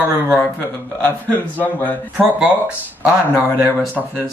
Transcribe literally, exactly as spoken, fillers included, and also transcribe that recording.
Can't remember where I put them, but I put them somewhere. Prop box. I have no idea where stuff is.